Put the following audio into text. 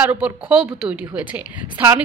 তার উপর ক্ষোভ তৈরি হয়েছে। স্থানীয়।